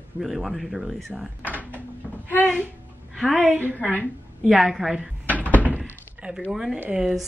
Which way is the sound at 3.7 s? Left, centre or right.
Left.